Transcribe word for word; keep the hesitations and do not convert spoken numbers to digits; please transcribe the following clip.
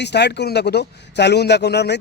Start करून दाखवतो, चालवून दाखवणार नाही.